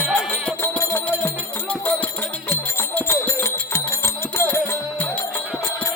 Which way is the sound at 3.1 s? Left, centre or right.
Left.